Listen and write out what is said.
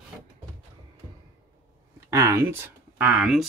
And